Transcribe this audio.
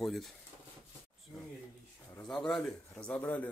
Ходит. Разобрали.